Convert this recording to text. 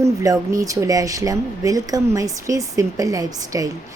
Vlog নিয়ে চলে আসলাম। Welcome my stress simple lifestyle.